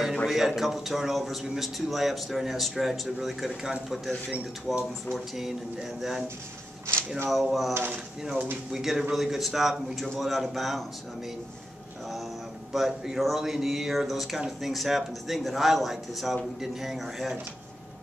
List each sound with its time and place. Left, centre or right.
0.3 s a man's voice: centre
6.9 s a sound: right
7.2 s a man's voice: centre
7.7 s speech: right
8.7 s a man's voice: centre
12.7 s a man's voice: centre